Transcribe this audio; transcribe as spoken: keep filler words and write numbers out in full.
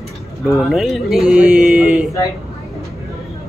Donald ji.